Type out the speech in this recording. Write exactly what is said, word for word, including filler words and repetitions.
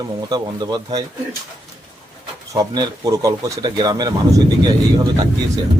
মমতা বন্দ্যোপাধ্যায় স্বপ্নের প্রকল্প, সেটা গ্রামের মানুষের দিকে এইভাবে তাকিয়েছে।